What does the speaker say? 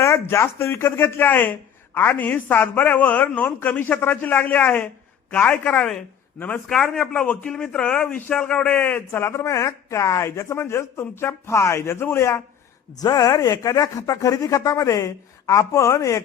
जास्त विकत घेतले आहे आणि सातबाऱ्यावर नोंद कमी क्षेत्राची लागली आहे, काय करावे? नमस्कार, मी आपला वकील मित्र विशाल गावडे. चला तर मग कायद्याचं म्हणजेच तुमच्या फायद्याचं बोलूया. जर एखाद्या खरेदी खतामध्ये आपण